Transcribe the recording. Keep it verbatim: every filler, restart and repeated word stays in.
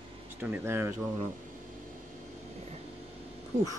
It's done it there as well, look. Yeah. Oof.